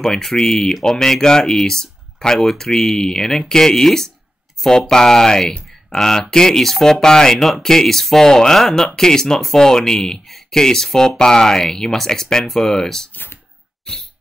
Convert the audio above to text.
0.3. Omega is pi over 3. And then K is 4 pi. K is 4 pi, not K is 4. Not K is not 4 only. K is 4 pi. You must expand first.